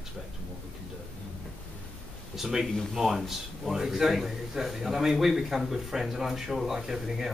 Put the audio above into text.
Expect and what we can do. It's a meeting of minds on everything. Exactly. And I mean, we become good friends, and I'm sure, like everything else.